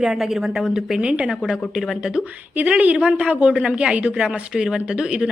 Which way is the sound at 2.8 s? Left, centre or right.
Right.